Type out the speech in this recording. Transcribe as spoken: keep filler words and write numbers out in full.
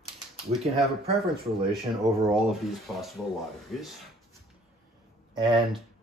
We can have a preference relation over all of these possible lotteries. And